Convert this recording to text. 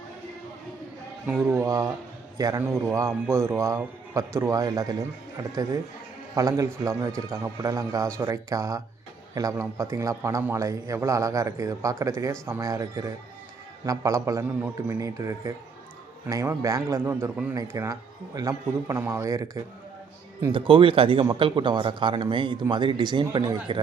100 ரூவா, 200 ரூவா, 50 ரூபா, 10 ரூபா எல்லாத்துலேயும். அடுத்தது பழங்கள் ஃபுல்லாமே வச்சுருக்காங்க. புடலங்காய், சுரைக்காய் எல்லா பழமும். பார்த்தீங்களா பனை மாலை எவ்வளோ அழகாக இருக்குது. இது பார்க்குறதுக்கே செமையாக இருக்குது. எல்லாம் பளபளன்னு நோட்டு மின்னிட்டு இருக்குது. அநேகமாக பேங்க்லேருந்து வந்திருக்குன்னு நினைக்கிறேன். எல்லாம் புது பணமாகவே இருக்குது. இந்த கோவிலுக்கு அதிக மக்கள் கூட்டம் வர காரணமே இது மாதிரி டிசைன் பண்ணி வைக்கிற.